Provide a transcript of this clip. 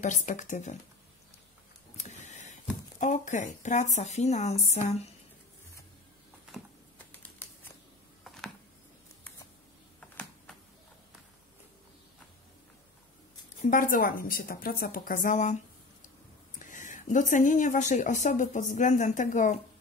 Perspektywy. Ok, praca, finanse. Bardzo ładnie mi się ta praca pokazała. Docenienie Waszej osoby pod względem tego,